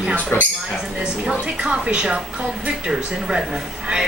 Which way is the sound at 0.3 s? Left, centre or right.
Left.